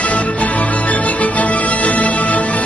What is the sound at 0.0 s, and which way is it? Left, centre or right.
Music, left.